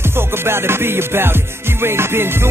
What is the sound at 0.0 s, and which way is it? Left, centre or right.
Music, right.